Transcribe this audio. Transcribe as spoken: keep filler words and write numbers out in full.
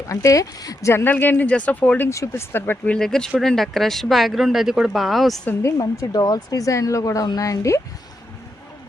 అంటే జనరల్గా ఏంటి, జస్ట్ ఫోల్డింగ్స్ చూపిస్తారు. బట్ వీళ్ళ దగ్గర చూడండి, ఆ క్రష్ బ్యాక్గ్రౌండ్ అది కూడా బాగా వస్తుంది. మంచి డాల్స్ డిజైన్లో కూడా ఉన్నాయండి.